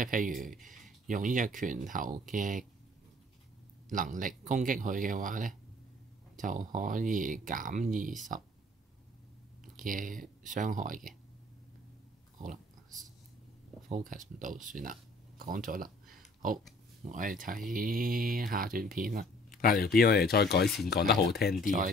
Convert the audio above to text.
譬如用呢隻拳頭嘅能力攻擊佢嘅話咧，就可以減20嘅傷害嘅。好啦，focus 唔到，算啦，講咗啦。好，我哋睇下段片啦。下條片我哋再改善，講得好聽啲。再。